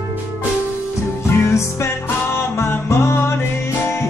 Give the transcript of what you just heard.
Till you spent all my money.